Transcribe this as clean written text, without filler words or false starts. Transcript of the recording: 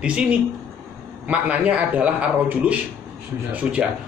Di sini maknanya adalah ar-rajulus syuja.